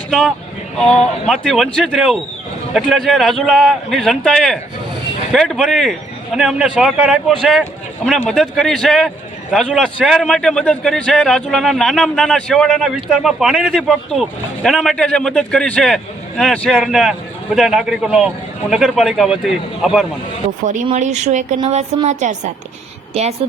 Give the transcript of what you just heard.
માંથી વંચિત રહેવું એટલે જે રાજુલાની જનતાએ પેટ ભરી અને અમને સહકાર આપ્યો છે, અમને મદદ કરી છે, રાજુલા શહેર માટે મદદ કરી છે, રાજુલાના નાનામાં નાના છેવાડાના વિસ્તારમાં પાણી નથી પહોંચતું એના માટે જે મદદ કરી છે, એ શહેરના બધા નાગરિકોનો હું નગરપાલિકા વતી આભાર માનું છું. તો ફરી મળીશું એક નવા સમાચાર સાથે, ત્યાં સુધી.